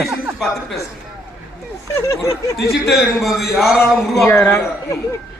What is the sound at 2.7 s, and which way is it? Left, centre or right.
A man's voice, centre.